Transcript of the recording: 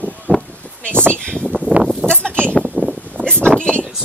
ماشي. انت اسمك إيه؟ اسمك إيه؟